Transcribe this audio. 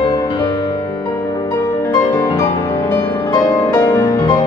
(no speech)